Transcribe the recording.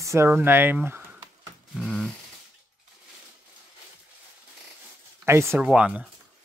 Acer name Acer 1.